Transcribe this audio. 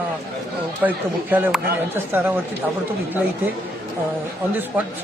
उपायुक्त मुख्यालय वगैरे यांच्या स्तरावरती ताबडतोब इथल्या इथे on the spot.